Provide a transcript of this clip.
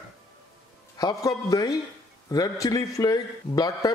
Half cup دہی، red chilli flake, black.